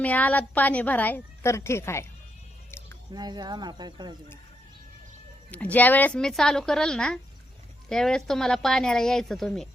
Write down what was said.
मी आलात पाणी भराय तर ठीक आहे. नाही, आम्हाला काय करायचं? ज्या वेळेस मी चालू करल ना त्यावेळेस तुम्हाला पाण्याला यायचं तुम्ही.